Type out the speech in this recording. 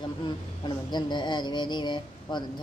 अनुमध्यन्ते दिवे दिवे।